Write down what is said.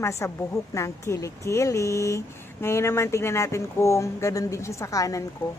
Sa buhok ng kilikili. Ngayon naman, tignan natin kung ganun din siya sa kanan ko.